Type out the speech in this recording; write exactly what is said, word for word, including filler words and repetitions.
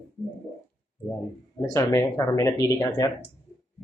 Ayan. Ano sir, may, sir, may napili ka na, sir?